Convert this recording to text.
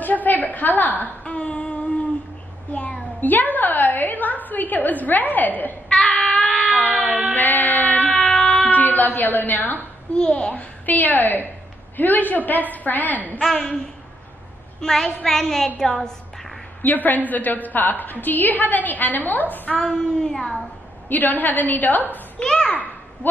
What's your favorite color? Yellow. Yellow? Last week it was red. Oh man. Do you love yellow now? Yeah. Theo, who is your best friend? My friend at Dog's Park. Your friend's the Dog's Park. Do you have any animals? No. You don't have any dogs? Yeah.